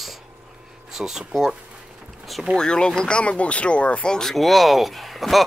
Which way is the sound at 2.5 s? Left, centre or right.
Centre.